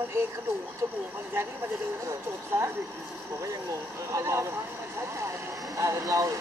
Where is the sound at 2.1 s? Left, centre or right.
Right.